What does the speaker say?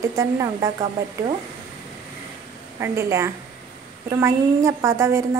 തന്നെ ഉണ്ടാക്കാൻ പറ്റും. കണ്ടില്ലേ, ഒരു മഞ്ഞ പത വരുന്ന.